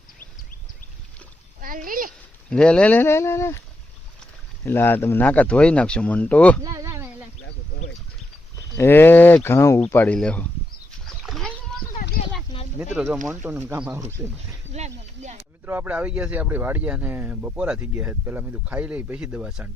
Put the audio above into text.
લે લે લે લે લે લે. એટલે આ તમે નાકા ધોઈ નાખશો મોન્ટુ. એ ઘઉં ઉપાડી લેહો. મિત્રો, જો મોન્ટુનું કામ આવું છે. મિત્રો, આપણે આવી ગયા છીએ આપણી વાડીએ અને બપોરા થઈ ગયા છે. પેલા મેં કીધું ખાઈ લઈ, પછી દવા છાંટી.